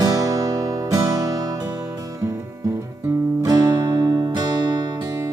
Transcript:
(no speech)